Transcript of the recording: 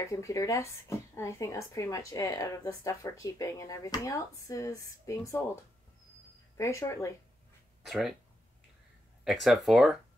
Our computer desk, and I think that's pretty much it out of the stuff we're keeping, and everything else is being sold very shortly. That's right. Except for